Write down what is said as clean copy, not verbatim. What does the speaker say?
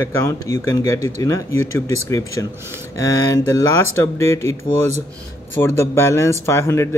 Account. You can get it in a YouTube description. And the last update, it was for the balance 500.